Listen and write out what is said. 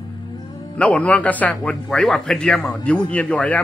Na wɔno ankasa wayɛ w'apɛdeɛ ama wo, deɛ wohia bi wayɛ.